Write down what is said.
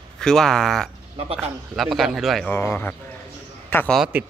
คือว่า รับประกัน รับประกันให้ด้วยอ๋อครับ ถ้าขอติด